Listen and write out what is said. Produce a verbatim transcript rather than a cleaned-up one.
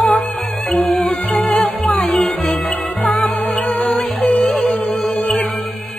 互相慰藉心牵。